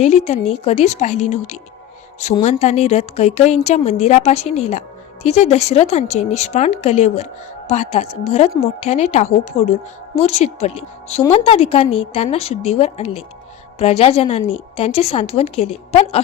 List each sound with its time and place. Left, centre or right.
0.0 s a woman's voice: left